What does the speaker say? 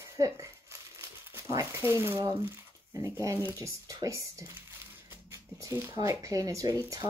Hook the pipe cleaner on, and again you just twist the two pipe cleaners really tight.